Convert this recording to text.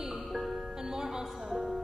And more also.